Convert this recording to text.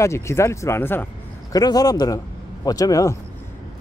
기다릴 줄 아는 사람, 그런 사람들은 어쩌면.